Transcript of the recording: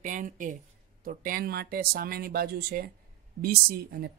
Ten એ, તો ten માટે સામેની બાજુ છે બીસી અને.